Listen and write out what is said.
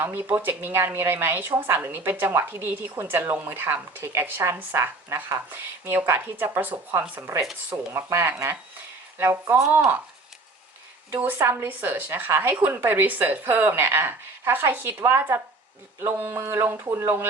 มีโปรเจกต์มีงานมีอะไรไหมช่วง3เดือนนี้เป็นจังหวะที่ดีที่คุณจะลงมือทำ take action ซะนะคะ มีโอกาสที่จะประสบความสำเร็จสูงมากๆนะ แล้วก็ do some research นะคะ ให้คุณไป research เพิ่มเนี่ยอะถ้าใครคิดว่าจะ ลงมือลงทุนลง